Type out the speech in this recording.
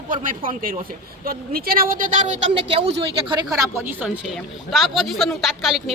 ઉપર મેં ફોન કર્યો છે, તો નીચેના હોદ્દેદારોએ તમને કહેવું જોઈએ કે ખરેખર આ પોઝિશન છે એમ. તો આ પોઝિશનનું તાત્કાલિક.